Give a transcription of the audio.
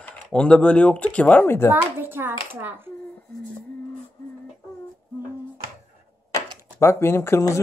Onda böyle yoktu ki, var mıydı? Vardı kağıtlar. Bak benim kırmızı.